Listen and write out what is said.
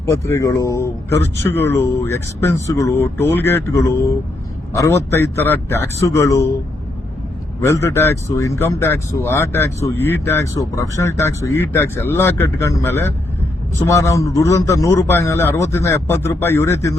ಆಸ್ಪತ್ರೆಗಳು, ಖರ್ಚುಗಳು, ಎಕ್ಸ್ಪೆನ್ಸ್ಗಳು, ಟೋಲ್ ಗೇಟ್ಗಳು, 65 ತರ ಟ್ಯಾಕ್ಸುಗಳು, wealth tax, income tax, ಆ ಟ್ಯಾಕ್ಸು, ಈ tax, professional tax, ಈ ಟ್ಯಾಕ್ಸ್ ಎಲ್ಲ ಕಟ್ಕೊಂಡ ಮೇಲೆ ಸುಮಾರು ನಾವು ದುಡ್ದಂತ 100 ರೂಪಾಯಿ ಮೇಲೆ 60ರಿಂದ 70 ರೂಪಾಯಿ ಇವರೇ ತಿಂದು.